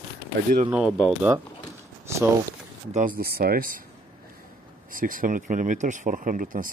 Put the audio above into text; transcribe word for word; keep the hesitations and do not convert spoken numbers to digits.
I didn't know about that. So that's the size, six hundred millimeters, four hundred.